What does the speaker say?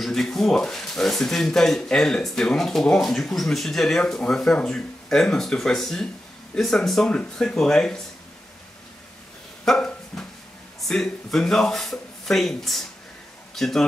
Je découvre, c'était une taille L, c'était vraiment trop grand. Du coup, je me suis dit, allez hop, on va faire du M cette fois-ci. Et ça me semble très correct. Hop, c'est The North Fate, qui est un